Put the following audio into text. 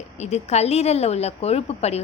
இது கல்லீரலில் உள்ள கொழுப்பு படிவு.